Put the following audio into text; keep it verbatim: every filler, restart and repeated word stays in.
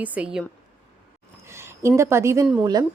செய்யும். இந்த பதிவின் மூலம்.